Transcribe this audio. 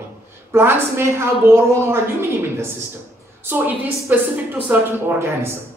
Plants may have boron or aluminum in the system. So it is specific to certain organism.